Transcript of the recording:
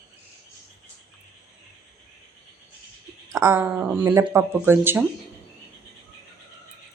మినప్పప్పు కొంచెం.